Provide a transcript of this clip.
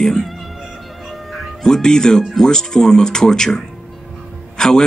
Would be the worst form of torture. However,